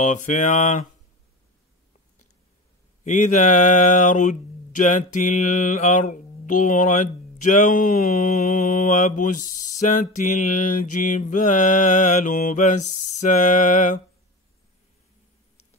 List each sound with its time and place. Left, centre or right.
0.0 s speech: left
3.0 s speech: left
10.8 s mantra: left
11.1 s speech: left